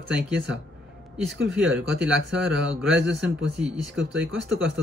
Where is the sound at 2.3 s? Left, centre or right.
Centre.